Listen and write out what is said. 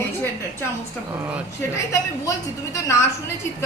সেটা চামচটা পড়বে। সেটাই তো আমি বলছি, তুমি তো না শুনে চিৎকার।